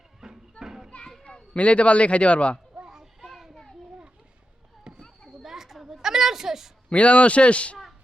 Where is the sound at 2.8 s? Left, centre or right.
Centre.